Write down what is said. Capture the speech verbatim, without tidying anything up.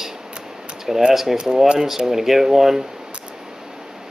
It's gonna ask me for one, so I'm gonna give it one.